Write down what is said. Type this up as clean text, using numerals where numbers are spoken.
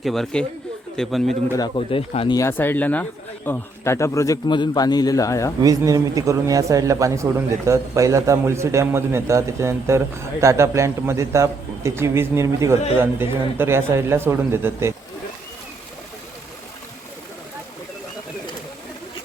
बारके ते पण मी तुमका दाखवतोय. आणि या साईडला ना टाटा प्रोजेक्टमधून पाणी इलेलं आहे. वीज निर्मिती करून या साईडला पाणी सोडून देतात. पहिला तर मुलशी डॅममधून येतात, त्याच्यानंतर टाटा प्लॅन्टमध्ये त्याची वीज निर्मिती करतात आणि त्याच्यानंतर या साईडला सोडून देतात ते.